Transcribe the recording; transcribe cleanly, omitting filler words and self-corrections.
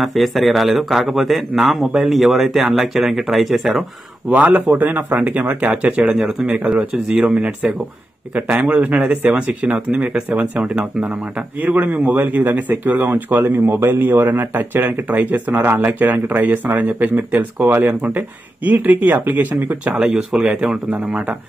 నా ఫేస్ సరిగా రాలేదు. కాకపోతే నా మొబైల్ని ఎవరైతే అన్లాక్ చేయడానికి ట్రై చేశారో వాళ్ళ ఫోటోని నా front camera capture చేయడం జరుగుతుంది. మీరు ఇక్కడ చూడవచ్చు 0 minutes ago. ఇక్కడ టైం కూడా చూసినట్టయితే 7:16 అవుతుంది, మీరు ఇక్కడ 7:17 అవుతుంది అనమాట. మీరు కూడా మీ మొబైల్కి ఈ విధంగా సెక్యూర్ గా ఉంచుకోవాలి. మీ మొబైల్ని ఎవరైనా టచ్ చేయడానికి ట్రై చేస్తున్నారా, అన్లాక్ చేయడానికి ట్రై చేస్తున్నారా అని చెప్పేసి మీరు తెలుసుకోవాలి అనుకుంటే ఈ ట్రిక్, ఈ అప్లికేషన్ మీకు చాలా యూస్ఫుల్ గా అయితే ఉంటుంది అనమాట.